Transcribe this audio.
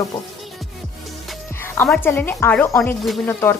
আমার চ্যানেলে আরও অনেক বিভিন্ন।